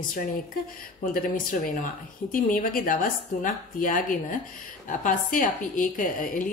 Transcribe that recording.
මිශ්‍රණය එක්ක හොඳට මිශ්‍ර වෙනවා. ඉතින් මේ වගේ දවස් 3ක් තියාගෙන පස්සේ අපි ඒක එළියට